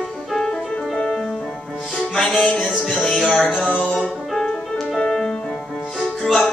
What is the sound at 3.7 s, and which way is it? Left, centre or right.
Music, left.